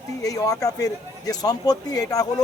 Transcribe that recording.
এই ওয়াকাফের যে সম্পত্তি, এটা হলো।